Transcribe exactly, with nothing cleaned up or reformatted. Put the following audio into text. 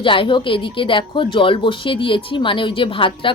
যাই হোক, এদিকে দেখো জল বসিয়ে দিয়েছি, মানে ওই যে ভাতটা।